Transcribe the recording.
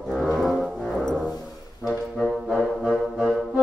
(no speech)